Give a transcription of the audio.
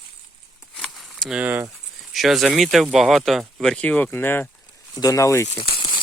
Що я замітив, багато верхівок не доналиті.